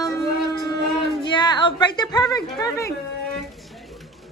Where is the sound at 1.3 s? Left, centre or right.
Centre.